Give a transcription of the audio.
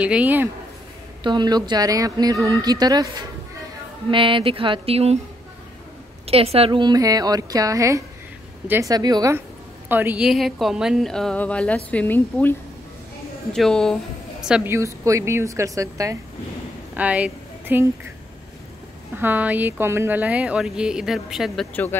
गई हैं तो हम लोग जा रहे हैं अपने रूम की तरफ। मैं दिखाती हूँ कैसा रूम है और क्या है, जैसा भी होगा। और ये है कॉमन वाला स्विमिंग पूल जो कोई भी यूज़ कर सकता है I think. हाँ, ये कॉमन वाला है और ये इधर शायद बच्चों का।